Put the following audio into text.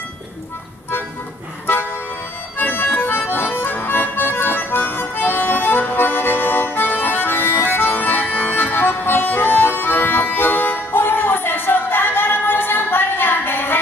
Ой, шокта гармоньжым.